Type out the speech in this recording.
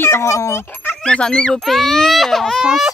Dans un nouveau pays, en France.